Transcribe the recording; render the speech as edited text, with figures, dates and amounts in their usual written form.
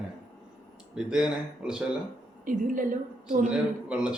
ഇത് എങ്ങനെ വെള്ളച്ചോല? ഇതില്ലല്ലോ. വെള്ള.